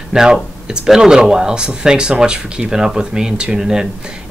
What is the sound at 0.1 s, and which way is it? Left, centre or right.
Speech, centre.